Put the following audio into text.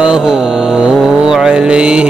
अलैहि।